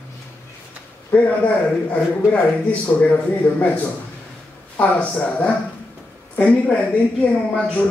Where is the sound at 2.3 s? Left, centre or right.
Left.